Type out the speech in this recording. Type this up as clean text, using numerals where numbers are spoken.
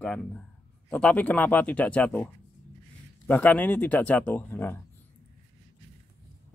Tetapi kenapa tidak jatuh? Bahkan ini tidak jatuh. Nah,